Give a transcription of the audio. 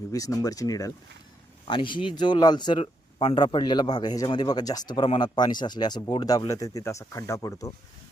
20 नंबरची निडल. आणि ही जो लालसर पांढरा पडलेला भाग आहे, ह्याच्यामध्ये बघा जास्त प्रमाणात पाणी साचले. असं बोट दाबलं तर तिथं असा खड्डा पडतो.